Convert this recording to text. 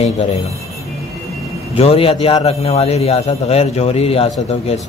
नहीं करेगा। जौहरी हथियार रखने वाली रियासत गैर जौहरी रियासतों के।